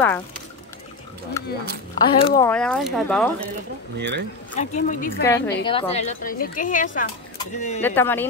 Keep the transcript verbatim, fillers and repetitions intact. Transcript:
Ay, voy a Salvador. Miren. Aquí es muy diferente. Qué rico. ¿De qué es esa? De tamarindo.